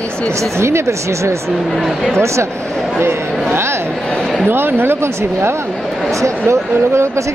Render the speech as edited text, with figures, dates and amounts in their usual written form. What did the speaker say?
Es cine, pero si eso es una cosa. No, no lo consideraban. O sea, lo que pasa es